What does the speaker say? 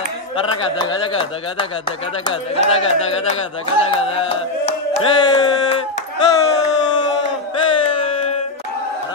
Hey! Oh! Hey!